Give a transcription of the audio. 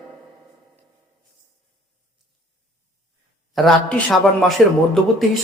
রাতটি শাবান মাসের মধ্যবর্তী।